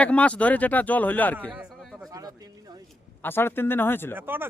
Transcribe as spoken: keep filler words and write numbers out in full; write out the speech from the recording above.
এক মাস ধরে যেটা জল হইলো আর কি, আষাঢ় তিন দিন হয়েছিল। এতটা।